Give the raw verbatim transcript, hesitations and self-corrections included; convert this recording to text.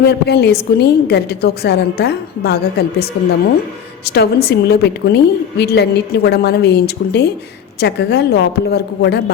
మిరపకాయలు వేసుకుని గరిటెతో ఒకసారి అంతా బాగా కలిపేసుకుందాము. స్టవ్ని సిమ్లో పెట్టుకుని వీటిలన్నిటిని కూడా మనం వేయించుకుంటే చక్కగా లోపల వరకు కూడా.